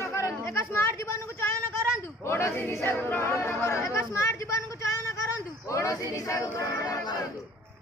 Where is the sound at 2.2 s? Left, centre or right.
Left.